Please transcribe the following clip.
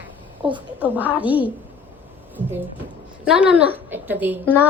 উফ, এত ভারী। দে। না না না, একটা দে। না।